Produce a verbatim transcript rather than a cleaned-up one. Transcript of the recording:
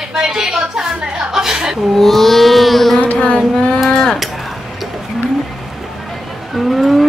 ไปที่รสชาติเลยค่ะ โอ้ น่าทานมาก อื